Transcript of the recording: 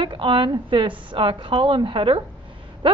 Click on this column header. That